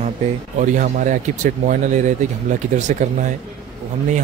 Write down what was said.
यहाँ पे। और यहाँ हमारे आकिब सेठ मुआयना ले रहे थे कि हमला किधर से करना है। तो हमने।